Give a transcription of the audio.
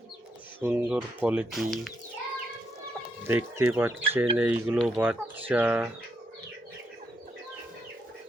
সুন্দর কোয়ালিটি দেখতে পাচ্ছেন এইগুলো বাচ্চা।